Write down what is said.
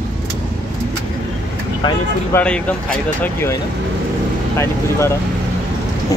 पानीपुरीबाट एकदम फाइदा छ कि होइन? पानीपुरीबाट।